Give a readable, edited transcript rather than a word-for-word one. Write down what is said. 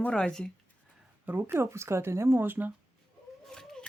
Разі. Руки опускати не можна.